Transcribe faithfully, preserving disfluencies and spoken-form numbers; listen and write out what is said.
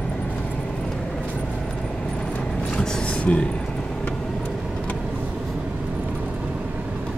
Let's see.